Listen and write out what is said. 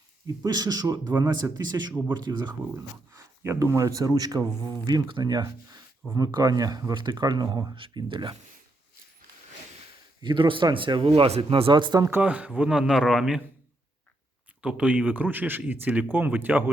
І пише, що 12 тисяч обертів за хвилину. Я думаю, це ручка ввімкнення, вмикання вертикального шпінделя. Гідростанція вилазить назад з станка, вона на рамі. Тобто її викручуєш і ціліком витягуєш.